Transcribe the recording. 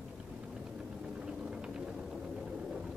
(no speech)